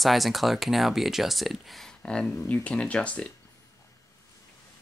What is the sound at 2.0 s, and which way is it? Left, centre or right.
Speech, centre.